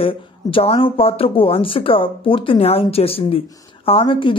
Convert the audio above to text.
జాను పాత్రకు హన్సిక పూర్తి న్యాయం చేసింది. ఆమెకు ఇది.